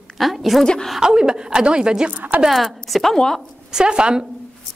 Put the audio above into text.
Hein? Ils vont dire, ah oui, ben, Adam, il va dire, ah ben, c'est pas moi, c'est la femme.